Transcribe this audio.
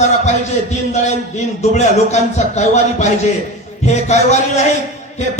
पाहिजे, दीन दळ्या दीन दुबळ्या लोकांचा कैवारी पाहिजे. हे कैवारी नाही, हे.